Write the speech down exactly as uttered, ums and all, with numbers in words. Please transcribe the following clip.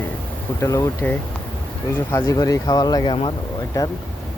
হোটেলে উঠে কিছু ফাজি করে খাওয়ার লাগে আমার ওইটার।